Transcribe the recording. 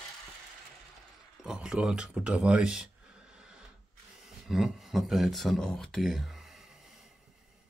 Auch dort butterweich. Hab ja jetzt dann auch die.